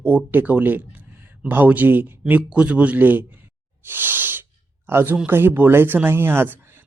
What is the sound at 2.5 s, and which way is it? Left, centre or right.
Speech, right.